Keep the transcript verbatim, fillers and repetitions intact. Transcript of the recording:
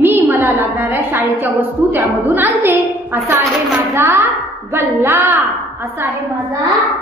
मी मला लागणाऱ्या शाळेच्या वस्तू त्यामधून आणते. असा आहे माझा गल्ला, असा आहे माझा.